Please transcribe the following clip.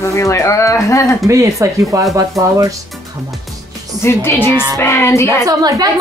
I'll be like, Me, it's like you buy bought flowers. How much did you spend? Yes. That's why I'm like, that.